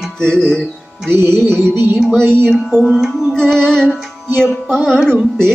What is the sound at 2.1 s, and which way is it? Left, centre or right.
Speech, right.